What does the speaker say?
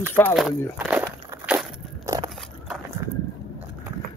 Who's following you?